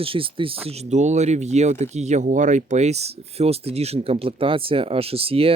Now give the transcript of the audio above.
6 тисяч доларів є отакий Jaguar I-Pace, First Edition комплектація HSE.